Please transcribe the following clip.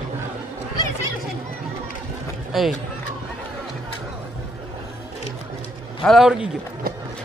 એ હાલ આવડી ગયો.